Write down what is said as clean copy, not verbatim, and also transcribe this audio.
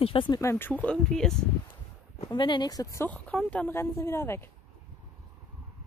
Nicht, was mit meinem Tuch irgendwie ist. Und wenn der nächste Zug kommt, dann rennen sie wieder weg.